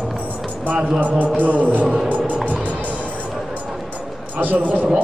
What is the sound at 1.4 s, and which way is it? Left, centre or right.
Music, right.